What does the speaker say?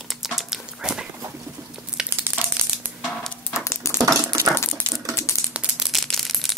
Right there.